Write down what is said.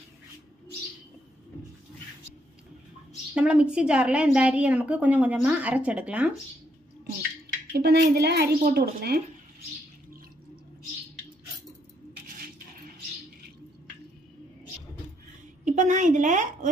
நம்மள மிக்சி ஜாரில் இந்த அரியை நமக்கு கொஞ்சம் கொஞ்சமாக அரைச்செடுக்கலாம். இப்போ நான் இதில் அரி போட்டு கொடுக்குறேன். இப்போ நான் இதில்